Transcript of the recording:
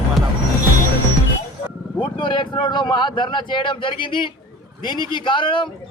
Utnoor X road లో మహాధర్నా చేయడం జరిగింది. దీనికి కారణం